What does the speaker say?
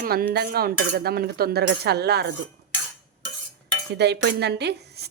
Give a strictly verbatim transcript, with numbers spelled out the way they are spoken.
మందంగా ఉంటుంది కదా, మనకు తొందరగా చల్లారదు. ఇది అయిపోయిందండి.